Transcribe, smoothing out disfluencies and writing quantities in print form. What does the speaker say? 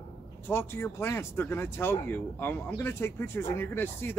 Talk to your plants. They're going to tell you. I'm going to take pictures and you're going to see.